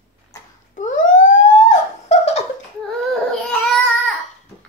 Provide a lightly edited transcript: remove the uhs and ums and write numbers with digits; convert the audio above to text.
Yeah.